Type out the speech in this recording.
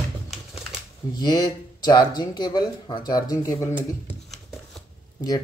ये charging cable, हाँ charging cable मिली। ये।